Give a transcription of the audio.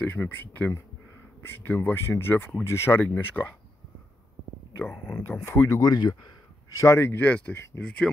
Jesteśmy przy tym właśnie drzewku, gdzie Szarik mieszka. To on tam w chuj do góry idzie. Szarik, gdzie jesteś? Nie rzuciłem.